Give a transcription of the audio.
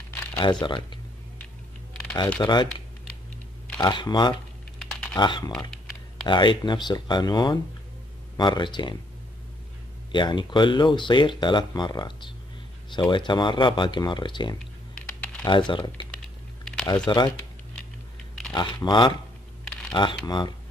أزرق، أزرق، أحمر، أحمر. أعيد نفس القانون مرتين، يعني كله يصير 3 مرات. سويته مرة، باقي مرتين. أزرق، أزرق، أحمر، أحمر.